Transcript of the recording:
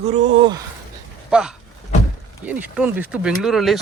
ಗುರು ಪಾ, ಏನು ಇಷ್ಟೊಂದು ಬಿಸಿಲು ಬೆಂಗಳೂರಲ್ಲಿ.